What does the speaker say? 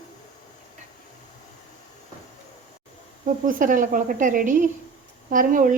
இப்போ பூசரலை கொழுக்கட்டை ரெடி. பாருங்கள், உள்ள.